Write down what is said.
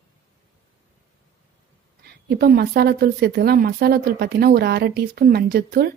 இப்போ மசாலாத்தூள் சேர்த்துக்கலாம். மசாலாத்தூள் பார்த்திங்கன்னா ஒரு அரை டீஸ்பூன் மஞ்சத்தூள்.